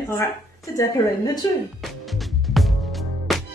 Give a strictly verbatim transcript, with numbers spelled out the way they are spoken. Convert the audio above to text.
Part to decorating the tree.